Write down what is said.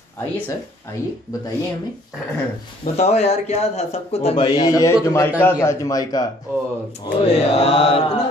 आइए सर, आइए, बताइए हमें। बताओ यार क्या था, सबको तंग ओ भाई किया। ये सबको तुमने तंग जमाइका था, किया। जमाइका। और ओए यार इतना।